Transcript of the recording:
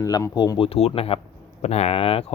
ลำโพงบลูทูธนะครับ ปัญหา